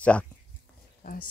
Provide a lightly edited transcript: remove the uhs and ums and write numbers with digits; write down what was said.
Sak.